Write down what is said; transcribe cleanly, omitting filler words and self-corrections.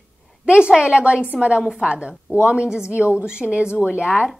Deixa ele agora em cima da almofada. O homem desviou do chinês o olhar.